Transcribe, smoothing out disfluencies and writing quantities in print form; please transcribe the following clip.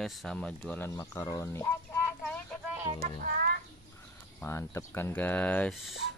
Sama jualan makaroni. Tuh. Mantep kan guys.